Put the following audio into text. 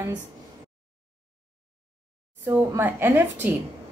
So my NFT.